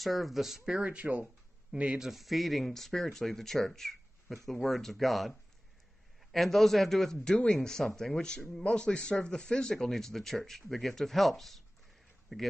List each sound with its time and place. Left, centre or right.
0.0 s speech: centre
0.9 s speech: right
1.7 s speech: centre
6.3 s speech: centre